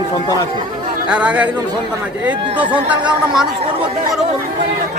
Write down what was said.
সন্তান আছে? এর আগে একজন সন্তান আছে। এই দুটো সন্তানকে আমরা মানুষ করবো কি করে বলুন?